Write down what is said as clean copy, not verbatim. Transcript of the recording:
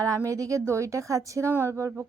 আর আমি এদিকে দইটা খাচ্ছিলাম অল্প অল্প।